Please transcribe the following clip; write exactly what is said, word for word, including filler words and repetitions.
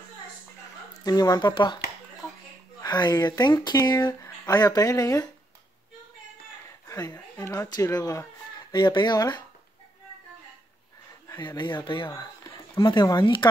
要唔要玩波波？係啊，thank you，我又俾你啊。係啊，你攞住啦喎，你又俾我啦。係啊，你又俾我啊。咁我哋玩依家。